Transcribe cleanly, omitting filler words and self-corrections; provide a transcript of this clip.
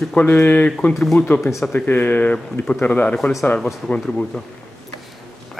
Quale contributo pensate di poter dare? Quale sarà il vostro contributo?